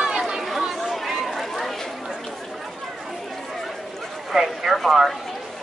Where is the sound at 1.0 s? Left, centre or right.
Centre.